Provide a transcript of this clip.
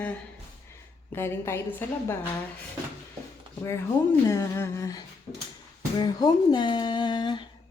Galing tayo dun sa labas. We're home na. We're home na.